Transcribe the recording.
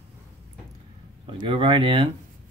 So I go right in.